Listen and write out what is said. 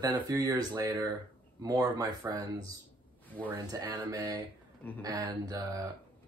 Then a few years later, more of my friends were into anime, and